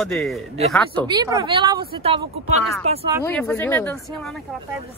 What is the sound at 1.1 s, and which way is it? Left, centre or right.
A woman's voice, centre.